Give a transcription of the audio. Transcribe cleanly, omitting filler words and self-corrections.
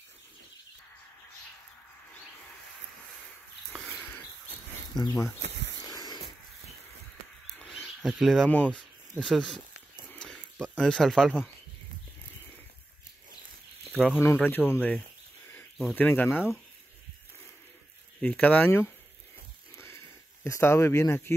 Aquí le damos, eso es alfalfa. Trabajo en un rancho donde tienen ganado. Y cada año esta ave viene aquí.